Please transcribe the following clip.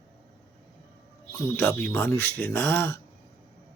অনুতাপী মানুষ রে না।